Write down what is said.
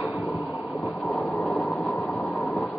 (no speech)